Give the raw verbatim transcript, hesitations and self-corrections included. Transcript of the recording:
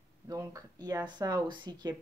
Donc, il y a ça aussi qui est